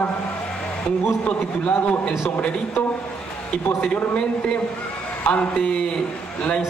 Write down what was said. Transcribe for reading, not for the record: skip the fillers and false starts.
Un gusto titulado El Sombrerito, y posteriormente, ante la